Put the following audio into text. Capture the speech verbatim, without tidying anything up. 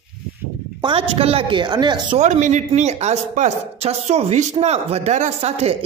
પાંચ કલાકે અને સોળ મિનિટની આસપાસ છસો વીસના વધારા સાથે.